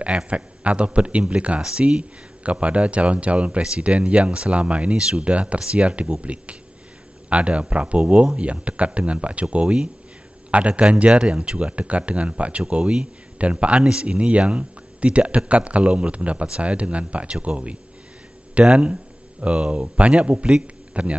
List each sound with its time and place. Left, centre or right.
0.3 s speech: right